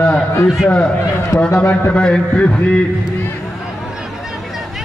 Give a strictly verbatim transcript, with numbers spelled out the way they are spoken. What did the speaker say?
इस टूर्नामेंट में entry fee.